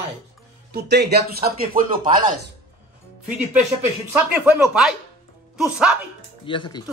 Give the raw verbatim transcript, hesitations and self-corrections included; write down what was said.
Tu tem ideia, tu sabe quem foi meu pai, Laércio? Filho de peixe é peixe. Tu sabe quem foi meu pai? Tu sabe? E essa aqui? Tu